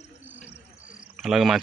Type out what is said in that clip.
అలాగే మా